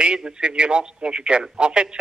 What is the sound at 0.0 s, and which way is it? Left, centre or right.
A man's voice, right.